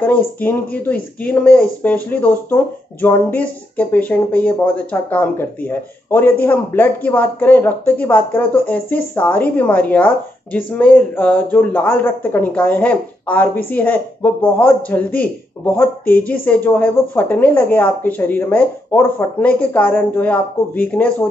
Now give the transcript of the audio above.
करें स्किन की, तो स्किन में स्पेशली दोस्तों जॉन्डिस के पेशेंट पे ये बहुत अच्छा काम करती है। और यदि हम ब्लड की बात करें, रक्त की बात करें, तो ऐसी सारी बीमारियां जिसमें जो लाल रक्त कणिकाएं हैं, आरबीसी है, वो बहुत जल्दी बहुत तेजी से जो है वो फटने लगे आपके शरीर में, और फटने के कारण जो है आपको वीकनेस हो।